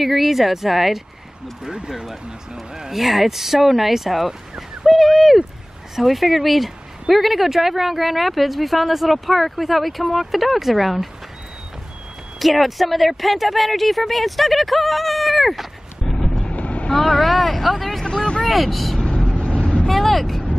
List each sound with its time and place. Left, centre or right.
0.0 s speech: centre
1.6 s a man's voice: centre
12.4 s speech: centre
16.1 s vehicle: centre
16.5 s vehicle: left
16.9 s a sound: centre
18.4 s speech: centre
19.3 s vehicle: left
19.9 s vehicle: centre